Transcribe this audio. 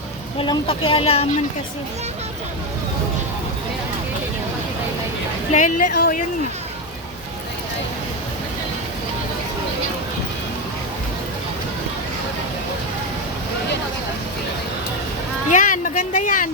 Walang pakialaman kasi. Lele, oh, yun nga. Yan, maganda yan.